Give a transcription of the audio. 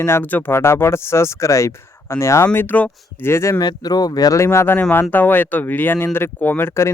નાખજો ફટાફટ સબસ્ક્રાઈબ. અને હા મિત્રો, જે જે મિત્રો મેલડી માતાને માનતા હોય તો વિડીયાની અંદર કોમેન્ટ કરી.